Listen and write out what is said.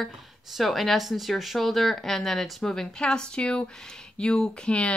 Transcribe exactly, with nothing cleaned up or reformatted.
So in essence, your shoulder, and then it's moving past you. You can